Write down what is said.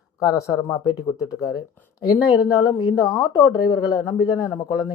காரசாரமாக பேட்டி கொடுத்துட்ருக்காரு. என்ன இருந்தாலும் இந்த ஆட்டோ டிரைவர்களை நம்பி தானே நம்ம குழந்தைங்க.